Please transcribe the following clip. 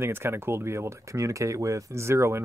I think it's kind of cool to be able to communicate with zero